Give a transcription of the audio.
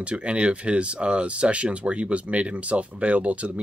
To any of his sessions where he was made himself available to the media.